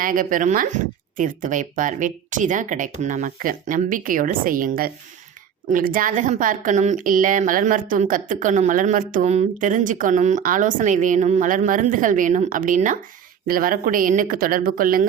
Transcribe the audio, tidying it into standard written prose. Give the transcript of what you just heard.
விநாயகர் பெருமான் தீர்த்து வைப்பார். வெற்றி தான் கிடைக்கும் நமக்கு. நம்பிக்கையோடு செய்யுங்கள். உங்களுக்கு ஜாதகம் பார்க்கணும், இல்லை மலர் மருத்துவம் கற்றுக்கணும், மலர் மருத்துவம் தெரிஞ்சுக்கணும், ஆலோசனை வேணும், மலர் மருந்துகள் வேணும் அப்படின்னா இதில் வரக்கூடிய எண்ணுக்கு தொடர்பு கொள்ளுங்கள்.